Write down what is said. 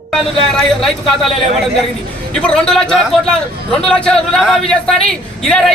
రైతు ఖాతాలో ఇవ్వడం జరిగింది. ఇప్పుడు 2 లక్షల కోట్ల 2 లక్షల రుణమాఫీ చేస్తాని ఇదే.